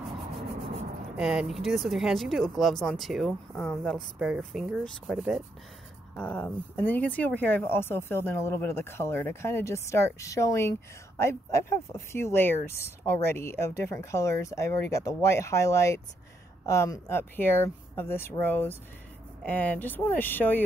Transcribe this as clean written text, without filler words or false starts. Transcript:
And you can do this with your hands. You can do it with gloves on too. That'll spare your fingers quite a bit. And then you can see over here, I've also filled in a little bit of the color to kind of just start showing. I have a few layers already of different colors. I've already got the white highlights up here of this rose. And just want to show you.